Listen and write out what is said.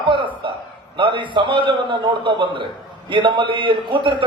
ವ್ಯಾಪಾರಸ್ಥ. ನಾನು ಈ ಸಮಾಜವನ್ನ ನೋಡ್ತಾ ಬಂದ್ರೆ, ಈ ನಮ್ಮಲ್ಲಿ ಕೂತಿರ್ತಕ್ಕಂಥ.